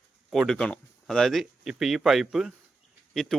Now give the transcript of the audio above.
കൊടുക്കണം. അതായത് ഇപ്പോൾ ഈ പൈപ്പ് ഈ